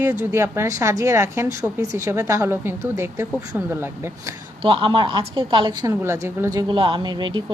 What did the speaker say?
যদি আপনারা সাজিয়ে রাখেন শোপিস হিসেবে, তাহলেও কিন্তু দেখতে খুব সুন্দর লাগবে। তো আমার আজকের কালেকশানগুলো যেগুলো যেগুলো আমি রেডি।